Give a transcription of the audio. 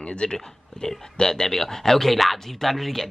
Is it? There we go. Okay, lads, you've done it again.